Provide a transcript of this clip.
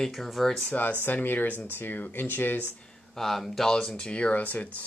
It converts centimeters into inches, dollars into euros, so it's